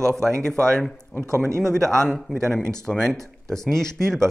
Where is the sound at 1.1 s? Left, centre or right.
Right.